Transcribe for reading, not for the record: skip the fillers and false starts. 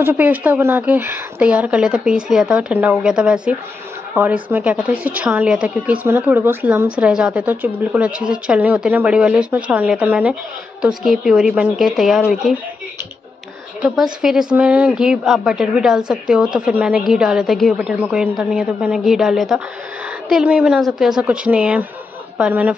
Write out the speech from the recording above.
जो पेस्ट था बना के तैयार कर लिया था, पीस लिया था, ठंडा हो गया था वैसे। और इसमें क्या कहते हैं, इसे छान लिया था क्योंकि इसमें ना थोड़े बहुत लम्स रह जाते तो बिल्कुल अच्छे से छलने होते ना बड़े वाले, उसमें छान लिया था मैंने, तो उसकी प्योरी बन के तैयार हुई थी। तो बस फिर इसमें घी, आप बटर भी डाल सकते हो, तो फिर मैंने घी डाला था, घी और बटर में कोई अंतर नहीं है, तो मैंने घी डाल लिया था। तेल में भी बना सकते हो, ऐसा कुछ नहीं है, पर मैंने।